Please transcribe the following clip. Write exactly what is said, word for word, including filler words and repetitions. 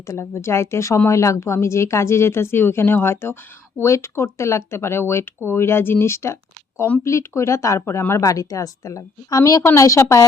লাগবো, যাইতে সময় লাগবো। আমি যেই কাজে যেতেছি ওইখানে হয়তো ওয়েট করতে লাগতে পারে, ওয়েট কইরা জিনিসটা কমপ্লিট কইরা তারপরে আমার বাড়িতে আসতে লাগবে। আমি এখন আইসা পায়ে।